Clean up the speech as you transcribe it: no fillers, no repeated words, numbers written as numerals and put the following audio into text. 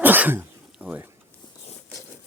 Ой.